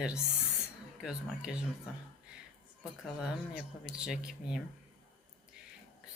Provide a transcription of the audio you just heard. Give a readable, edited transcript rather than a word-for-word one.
Göz makyajımıza. Bakalım yapabilecek miyim?